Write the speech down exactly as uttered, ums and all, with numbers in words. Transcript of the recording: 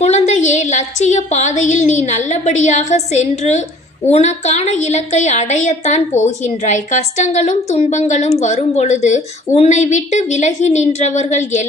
குழந்தையே, லட்சிய பாதையில் நீ நல்லபடியாக சென்று உனக்கான இலக்கை அடையத்தான் போகின்றாய். கஷ்டங்களும் துன்பங்களும் வரும் பொழுது உன்னை விட்டு விலகி நின்றவர்கள்.